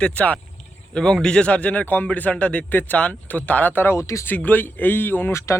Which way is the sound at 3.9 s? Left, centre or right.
Left.